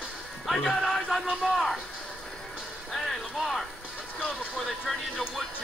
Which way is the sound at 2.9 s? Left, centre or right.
Centre.